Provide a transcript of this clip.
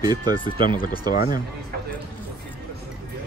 Pita, jesi spremna za gostovanje?